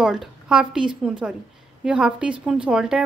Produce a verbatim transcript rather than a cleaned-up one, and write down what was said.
Salt half tea spoon, sorry ये half teaspoon salt है।